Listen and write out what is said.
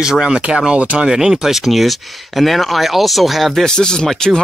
Around the cabin all the time that any place can use. And then I also have this. This is my